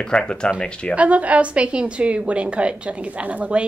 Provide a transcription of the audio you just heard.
Crack the ton next year. And look, I was speaking to Woodend coach, I think it's Anna Louise.